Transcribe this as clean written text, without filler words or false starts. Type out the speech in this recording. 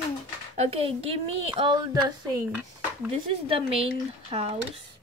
Okay, give me all the things. This is the main house.